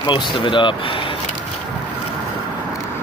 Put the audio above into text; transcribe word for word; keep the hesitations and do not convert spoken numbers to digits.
Most of it up.